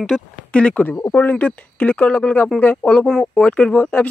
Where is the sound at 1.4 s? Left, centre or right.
Left.